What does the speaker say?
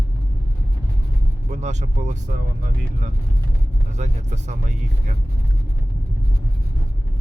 Бо наша полоса, вона вільна, а зайнята саме їхня.